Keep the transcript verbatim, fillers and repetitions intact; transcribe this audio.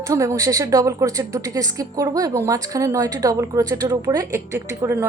প্রথম এবং শেষের ডবল ক্রোচেট দুটিকে স্কিপ করব এবং মাঝখানে নয়টি ডবল ক্রোচেটের উপরে একটি একটি করে।